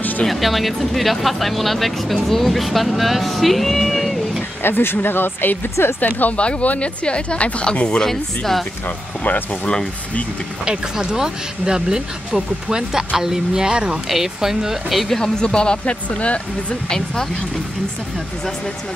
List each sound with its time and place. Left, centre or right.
0.3 s speech: centre
4.6 s speech: left
5.9 s speech: left
6.3 s a woman's voice: left
8.0 s speech: centre
8.8 s speech: left
10.6 s speech: centre
14.0 s speech: centre
15.0 s speech: centre
15.4 s a woman's voice: left
16.9 s speech: centre